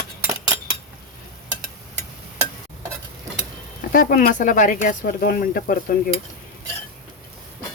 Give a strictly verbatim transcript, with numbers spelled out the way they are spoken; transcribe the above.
आता आपण मसाला बारीक गॅसवर दोन मिनटं परतून घेऊ.